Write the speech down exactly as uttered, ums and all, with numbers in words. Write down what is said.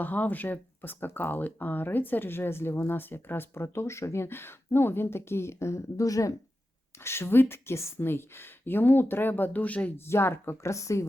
Вже поскакали. А рицарь жезлів у нас якраз про те, що він, ну, він такий е, дуже швидкісний, йому треба дуже ярко, красиво.